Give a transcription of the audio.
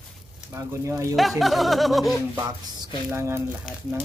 Bago nyo ayusin sa loob ng box, kailangan lahat ng